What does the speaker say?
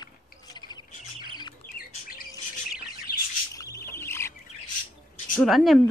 Dur annem.